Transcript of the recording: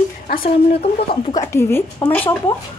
Assalamualaikum, kok buka dhewe? Omahe sapa?